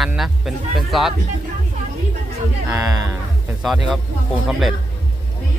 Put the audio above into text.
นะเป็นซอส เป็นซอสที่เขาปรุงสำเร็จ